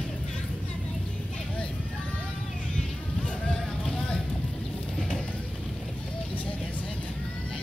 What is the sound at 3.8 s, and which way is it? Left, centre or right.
Vehicle, left.